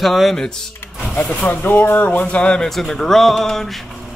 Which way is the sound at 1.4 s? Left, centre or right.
Left.